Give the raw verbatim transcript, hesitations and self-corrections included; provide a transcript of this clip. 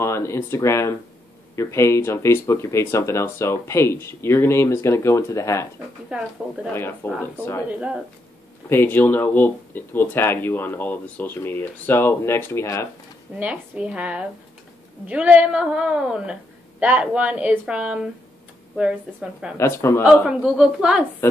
On Instagram, your page, on Facebook, your page something else. So, Paige, your name is going to go into the hat. You gotta fold it up. I gotta fold it. Sorry. Folded it up. Paige, you'll know. We'll we'll tag you on all of the social media. So next we have. Next we have Julie Mahone. That one is from. Where is this one from? That's from. Uh, oh, from Google Plus.